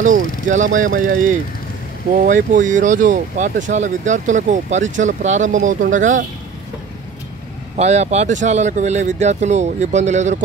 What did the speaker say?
జలమయమయ్యాయి. ఓవైపు ఈరోజు పాఠశాల విద్యార్థులకు పరీక్షలు ప్రారంభమవుతుండగా ఆయా పాఠశాలలకు వెళ్లే విద్యార్థులు ఇబ్బందులు ఎదుర్కొ.